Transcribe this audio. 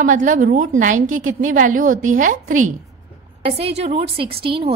मतलब √9 की कितनी वैल्यू होती है, 3। ऐसे ही जो √16